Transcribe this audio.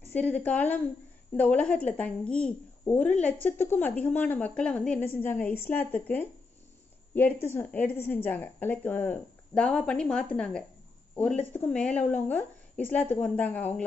சிறிது காலம் இந்த உலகத்தில் தங்கி 1 லட்சத்துக்கும் அதிகமான மக்களை வந்து என்ன செஞ்சாங்க, இஸ்லாத்துக்கு எடுத்து செஞ்சாங்க. லைக் தாவா பண்ணி மாற்றினாங்க. 1 லட்சத்துக்கும் மேலே உள்ளவங்க இஸ்லாத்துக்கு வந்தாங்க. அவங்கள.